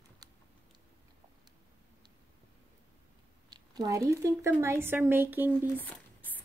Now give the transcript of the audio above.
Why do you think the mice are making these